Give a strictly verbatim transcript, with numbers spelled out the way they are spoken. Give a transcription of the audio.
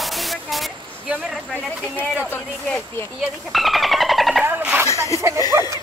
Se iba a caer, yo me resbalé primero y dije, y yo dije, puta madre, cuidado, porque se me fue.